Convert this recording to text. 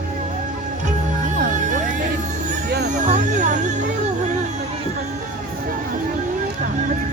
아니, 안 때리고 그냥.